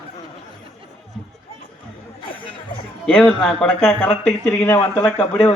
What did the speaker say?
ఏమి నా కొడక కరెక్ట్గా తిరిగినా అంతలా కబుడే.